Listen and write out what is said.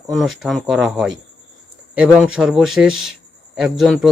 অনুষ্ঠান করা হয় এবং সর্বশেষ একজন।